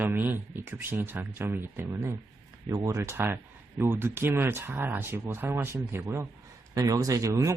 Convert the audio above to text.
이 큐피싱의 장점이기 때문에 요거를 잘, 요 느낌을 잘 아시고 사용하시면 되고요. 그다음에 여기서 이제 응용.